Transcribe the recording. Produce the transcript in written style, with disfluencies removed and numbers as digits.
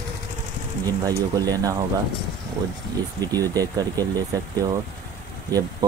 जिन भाइयों को लेना होगा वो इस वीडियो देख करके ले सकते हो। ये।